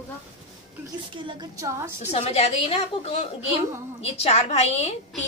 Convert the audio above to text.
क्योंकि इसके लगा चार। तो समझ आ गई ना आपको गेम? हाँ। ये चार भाई हैं, तीन।